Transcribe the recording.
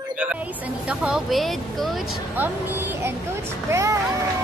Guys, andito ko with Coach Omni and Coach Brad.